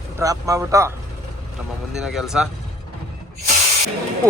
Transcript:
Drop ಮಾಡ್ಬಿಟ್ಟು ನಮ್ಮ ಮುಂದಿನ ಕೆಲಸ.